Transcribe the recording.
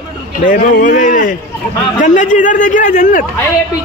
वैभव हो गई रे। जन्नत जी इधर देखिए ना, जन्नत।